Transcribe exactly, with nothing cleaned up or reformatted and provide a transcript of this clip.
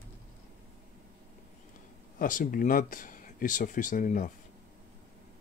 A simple nut is sufficient enough.